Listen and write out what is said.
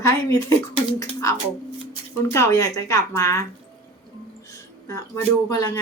ไพ่มีแต่คนเก่า คนเก่าอยากจะกลับมานะมาดูพลังงาน